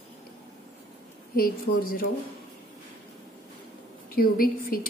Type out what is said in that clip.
840 cubic feet.